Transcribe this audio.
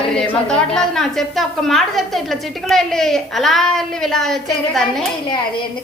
మన తోటలో నాకు చెప్తే ఒక్క మాట చెప్తే ఇట్లా చిటికలో వెళ్ళి అలా వెళ్ళి ఇలా వచ్చేది దాన్ని. అది.